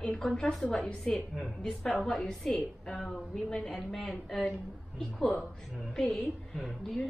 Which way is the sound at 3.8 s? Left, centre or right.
Centre.